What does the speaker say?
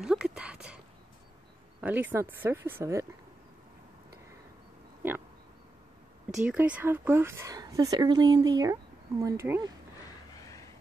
Look at that. Or at least not the surface of it. Yeah. Do you guys have growth this early in the year? I'm wondering.